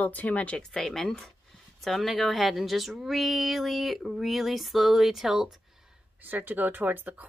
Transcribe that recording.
Too much excitement. So I'm going to go ahead and just really, really slowly tilt, start to go towards the